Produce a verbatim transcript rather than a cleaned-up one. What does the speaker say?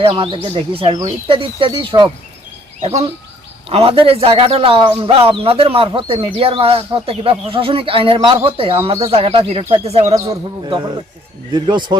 আমাদেরকে দেখি ছাড়বো ইত্যাদি ইত্যাদি সব। এখন আমাদের এই জায়গাটা আমরা আপনাদের মারফতে, মিডিয়ার মারফতে কিংবা প্রশাসনিক আইনের মারফতে আমাদের জায়গাটা ফেরত পাইতে চাই। ওরা জোরপূর্বক দখল করতেছে। দীর্ঘ।